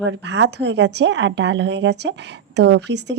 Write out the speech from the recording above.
এবার ভাত হয়ে গেছে আর ডাল হয়ে গেছে। তো ফ্রিজ থেকে।